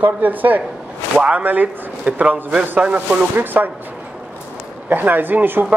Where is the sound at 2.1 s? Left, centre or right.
Right.